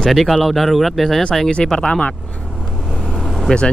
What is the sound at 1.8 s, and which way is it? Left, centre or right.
Speech, left.